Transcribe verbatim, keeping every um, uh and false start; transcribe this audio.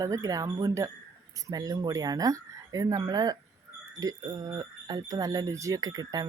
അത് ഗ്രാമ്പൂവിന്റെ സ്മെല്ലും കൂടിയാണ്. ഇത് നമ്മൾ അല്പം നല്ല രുചിയൊക്കെ കിട്ടാൻ.